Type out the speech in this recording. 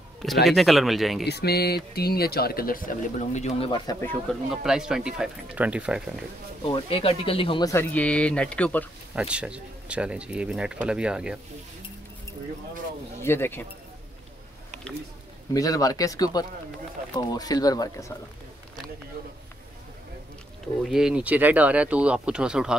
इसमें कितने कलर मिल जाएंगे? इसमें 3 या 4 कलर्स अवेलेबल होंगे, जो होंगे व्हाट्सएप पे शो कर दूंगा। प्राइस 2500। 2500। और एक आर्टिकल दिखाऊंगा सर, ये नेट के ऊपर। अच्छा जी, चलें जी, ये भी नेट वाला भी आ गया। ये देखें, मिरर वर्क है इसके ऊपर और सिल्वर वर्क है सारा। तो ये नीचे रेड आ रहा है तो आपको थोड़ा सा उठा।